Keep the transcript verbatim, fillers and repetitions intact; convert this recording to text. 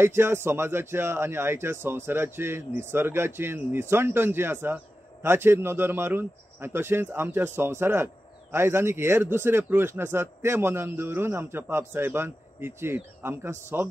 आयच्या समाजाच्या आनी आयच्या संवसाराचे निसर्गाचें निसणटन जें आसा ताचेर नदर मारून आनी तशेंच आमच्या संवसाराक आयज आनीक हेर दुसरे प्रश्न आसात ते मनान दवरून आमच्या पाप साहेबान ही चीट आमकां सग.